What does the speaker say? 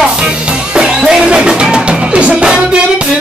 Wait a minute. It's a little.